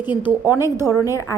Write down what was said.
কিন্তু অনেক ধরনের।